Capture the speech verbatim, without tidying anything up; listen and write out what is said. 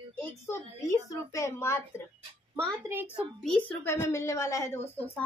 एक सौ बीस रुपए मात्र, मात्र एक सौ बीस रुपए में मिलने वाला है दोस्तों।